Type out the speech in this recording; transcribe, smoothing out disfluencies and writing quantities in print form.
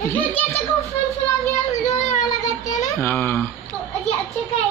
देखो फुल जो यहाँ लगाते हैं ना। हाँ। तो ये अच्छे का।